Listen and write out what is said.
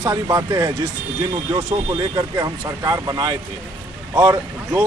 सारी बातें हैं जिन उद्देश्यों को लेकर के हम सरकार बनाए थे और जो।